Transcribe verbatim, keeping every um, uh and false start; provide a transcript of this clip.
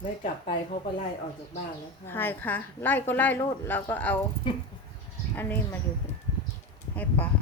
ไม่กลับไปเขาก็ไล่ออกจากบ้านแล้วค่ะ ใครคะไล่ก็ไล่โลดเราก็เอา อันนี้มาอยู่ ให้ป้า